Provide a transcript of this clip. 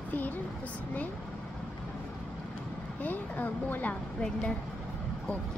फिर उसने बोला वेंडर को।